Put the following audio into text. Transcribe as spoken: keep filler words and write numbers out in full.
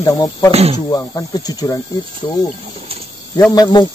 Sedang memperjuangkan kejujuran itu. Ya.